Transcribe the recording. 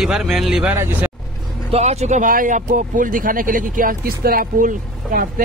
Liver, main liver है जिसे। तो आ चुके भाई आपको पुल दिखाने के लिए कि क्या किस तरह पुल काटते।